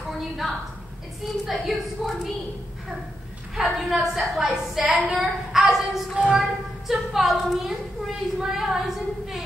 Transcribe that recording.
Scorn you not. It seems that you scorn me. Have you not set Lysander as in scorn to follow me and praise my eyes in